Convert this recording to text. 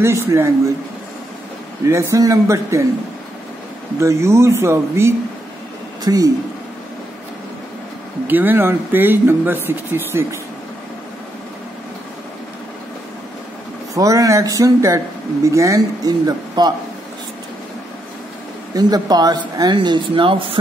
English language, lesson number 10, the use of V3, given on page number 66. For an action that began in the past and is now